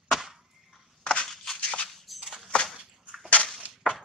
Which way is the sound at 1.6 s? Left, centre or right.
Left.